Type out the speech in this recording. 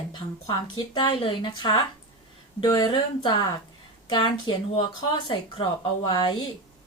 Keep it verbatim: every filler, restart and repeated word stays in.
ผังความคิดได้เลยนะคะ โดยเริ่มจากการเขียนหัวข้อใส่กรอบเอาไว้